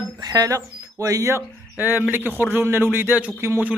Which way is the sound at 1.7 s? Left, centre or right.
Right.